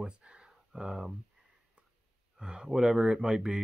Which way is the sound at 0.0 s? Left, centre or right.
Centre.